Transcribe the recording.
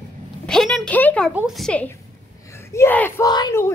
Pin and Cake are both safe. Yeah, finally!